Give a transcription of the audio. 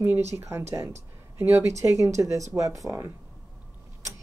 Community Content, and you'll be taken to this web form.